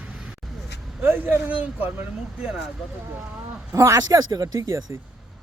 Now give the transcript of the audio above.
ওই যে এরকম কর, মানে মুখ দিয়ে না, গত দিয়ে। হ্যাঁ, আজকে আজকে কর, ঠিকই আছে।